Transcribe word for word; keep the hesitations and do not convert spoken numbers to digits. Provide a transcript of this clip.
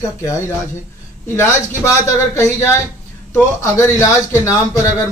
इसका क्या इलाज है? इलाज की बात अगर कही जाए तो अगर इलाज के नाम पर अगर।